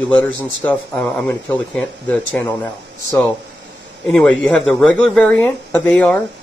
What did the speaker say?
Letters and stuff. I'm going to kill the channel now. So anyway, you have the regular variant of AR.